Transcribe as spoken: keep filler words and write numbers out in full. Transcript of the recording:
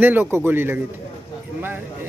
कितने लोग को गोली लगी थी? मैं।